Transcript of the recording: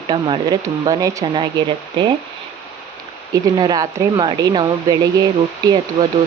ಊಟ ಮಾಡಿದ್ರೆ ತುಂಬಾ ಚೆನ್ನಾಗಿರುತ್ತೆ. ಇದನ್ನು ರಾತ್ರಿ ಮಾಡಿ ನಾವು ಬೆಳಗ್ಗೆ ರೊಟ್ಟಿ ಅಥವಾ ದೋಸೆ.